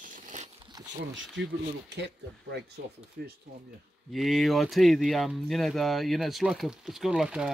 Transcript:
It's on a stupid little cap that breaks off the first time you. Yeah, I tell you, the you know, it's like a, it's got like a.